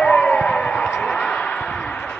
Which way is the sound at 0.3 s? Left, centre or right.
Centre.